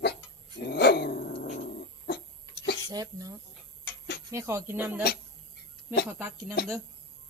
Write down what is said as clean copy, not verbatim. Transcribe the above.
แซ่บเนาะ แม่ขอกินน้ำเด้อ แม่ขอตักกินน้ำเด้อ